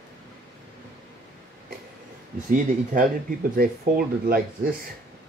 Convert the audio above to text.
You see, the Italian people, they fold it like this.